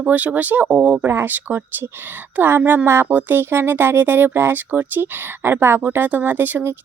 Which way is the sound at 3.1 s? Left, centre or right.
Right.